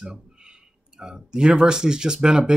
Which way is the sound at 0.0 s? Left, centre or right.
Centre.